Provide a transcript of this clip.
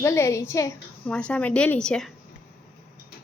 ગલેરી છે, વાં સામે ડેલી છે.